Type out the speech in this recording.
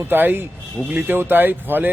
তাই, হুগলিতেও তাই। ফলে।